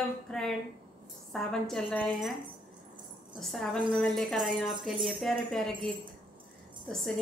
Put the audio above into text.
Friend, सावन चल रहे हैं तो सावन में मैं लेकर आई हूँ आपके लिए प्यारे प्यारे गीत। तो सुनिए।